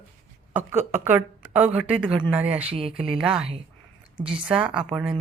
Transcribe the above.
अघटित घडणारी अशी एक लीला आहे, जिचा आपण.